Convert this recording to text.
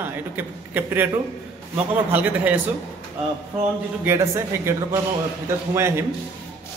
এইটো কেফটেৰিয়াটো মই অকণমান ভালকৈ দেখাই আছোঁ। ফ্ৰণ্ট যিটো গেট আছে, সেই গেটৰ পৰা মই ভিতৰত সোমাই আহিম।